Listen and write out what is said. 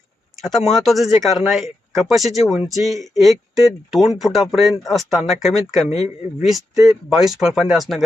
आता महत्त्वाचं जे कारण आहे, कपाशीची उंची 1 ते 2 फुटापर्यंत असताना कमीत कमी 20 ते 22 फळफांद्या असणं.